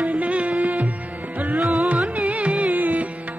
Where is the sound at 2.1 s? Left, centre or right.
Right.